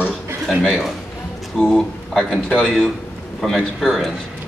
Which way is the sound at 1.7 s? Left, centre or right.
Centre.